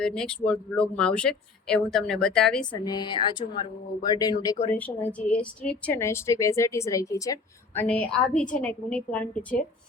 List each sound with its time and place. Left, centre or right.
0.0 s speech: centre
2.8 s a woman's voice: centre